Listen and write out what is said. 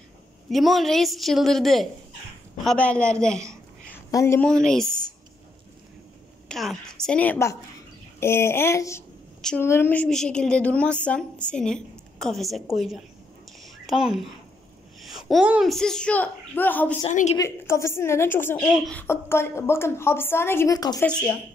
Limon Reis çıldırdı. Haberlerde. Lan Limon Reis. Tamam. Seni bak. Eğer çıldırmış bir şekilde durmazsan seni kafese koyacağım. Tamam mı? Oğlum siz şu böyle hapishane gibi kafesi neden çok seviyorsunuz? Bakın hapishane gibi kafes ya.